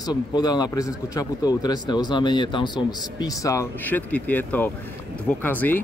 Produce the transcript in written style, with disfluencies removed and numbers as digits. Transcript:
Som podal na prezidentku Čaputovú trestné oznámenie, tam som spísal všetky tieto dôkazy.